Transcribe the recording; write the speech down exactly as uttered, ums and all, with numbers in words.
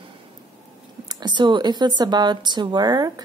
So if it's about work,